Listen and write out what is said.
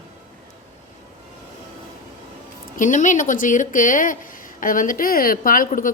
இன்னுமே இன்னும் கொஞ்சம் இருக்குது. அது வந்துட்டு பால் கொடுக்க.